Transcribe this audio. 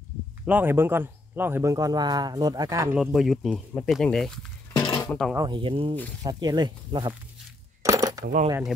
ลองให้เบิ่งก่อน ลองให้เบิ่งก่อนว่ารถอาการรถบ่หยุดนี่มันเป็นจั่งใด มันต้องเอาให้เห็นชัดเจนเลยนะครับ ต้องลองแล่นให้